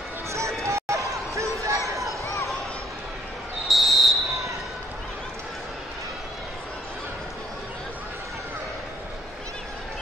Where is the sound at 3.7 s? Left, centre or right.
Centre.